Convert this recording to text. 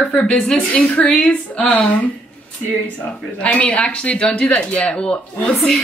For business inquiries. Serious offers. I mean, actually, don't do that yet. We'll see.